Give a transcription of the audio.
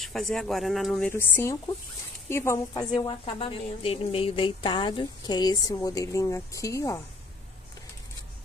Fazer agora na número 5 e vamos fazer o acabamento dele meio deitado, que é esse modelinho aqui, ó.